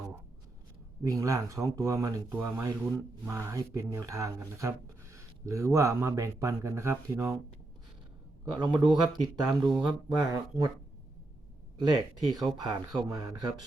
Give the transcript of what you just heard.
วิ่งล่าง2ตัวมา1ตัวมาให้ลุ้นมาให้เป็นแนวทางกันนะครับ หรือว่ามาแบ่งปันกันนะครับพี่น้อง ก็ลองมาดูครับติดตามดูครับว่างวด แรกที่เขาผ่านเข้ามานะครับ